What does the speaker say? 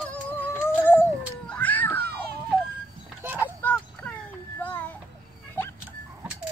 I bumped her butt.